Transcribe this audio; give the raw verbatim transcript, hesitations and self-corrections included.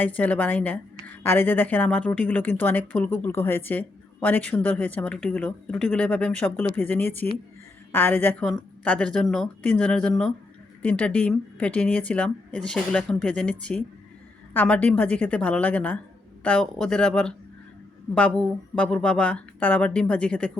ইচ্ছা হলে বানাই না। আর এই যে দেখেন আমার রুটিগুলো কিন্তু অনেক ফুলকো ফুলকো হয়েছে, অনেক সুন্দর হয়েছে আমার রুটিগুলো। রুটিগুলো এভাবে আমি সবগুলো ভেজে নিয়েছি। আর এই যে এখন তাদের জন্য তিনজনের জন্য তিনটা ডিম ফেটিয়ে নিয়েছিলাম, এই যে সেগুলো এখন ভেজে নিচ্ছি। আমার ডিম ভাজি খেতে ভালো লাগে না, তাও ওদের আবার বাবু, বাবুর বাবা, তারা আবার ডিম ভাজি খেতে খুব।